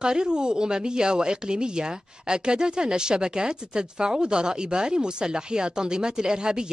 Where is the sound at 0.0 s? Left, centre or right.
Right.